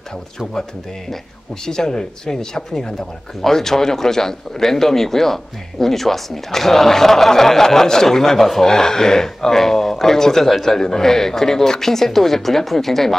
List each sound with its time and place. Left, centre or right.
1.7 s speech: centre
8.6 s speech: centre